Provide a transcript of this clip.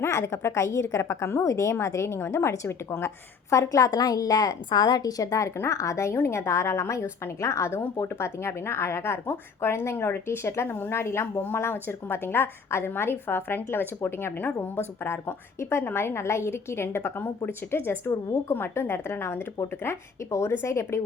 அதுக்கப்புறம் கை இருக்கிற பக்கமும் இதே மாதிரி நீங்கள் வந்து மடித்து விட்டுக்கோங்க. ஃபர் கிளாத்லாம் இல்லை, சாதா டிஷர்ட் தான் இருக்குன்னா அதையும் நீங்கள் தாராளமாக யூஸ் பண்ணிக்கலாம். அதுவும் போட்டு பார்த்தீங்க அப்படின்னா அழகாக இருக்கும். குழந்தைங்களோட டிஷர்ட்டில் அந்த முன்னாடிலாம் பொம்மைலாம் வச்சுருக்கும் பார்த்தீங்களா, அது மாதிரி ஃப்ரண்ட்டில் வச்சு போட்டிங்க அப்படின்னா ரொம்ப சூப்பராக இருக்கும். இப்போ இந்த மாதிரி நல்லா இறுக்கி ரெண்டு பக்கமும் பிடிச்சிட்டு ஜஸ்ட் ஒரு ஊக்கு மட்டும் இந்த இடத்துல நான் வந்துட்டு போட்டுக்கிறேன். இப்போ ஒரு சைடு எப்படி